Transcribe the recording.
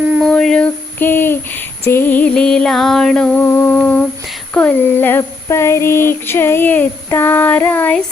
മുഴുക്കെ ജയിലിലാണോ? കൊല്ലപ്പരീക്ഷയെത്താറായി.